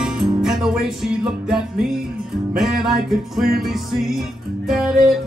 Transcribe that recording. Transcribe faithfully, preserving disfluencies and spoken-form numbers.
And the way she looked at me, man, I could clearly see that it.